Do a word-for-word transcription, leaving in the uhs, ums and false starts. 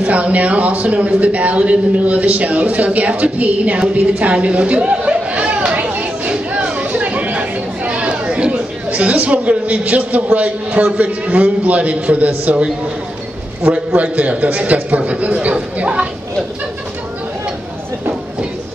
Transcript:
Song now, also known as the ballad in the middle of the show. So if you have to pee, now would be the time to go do it. So this one, we're gonna need just the right perfect mood lighting for this. So we, right, right there. That's, that's perfect. Let's go. Yeah.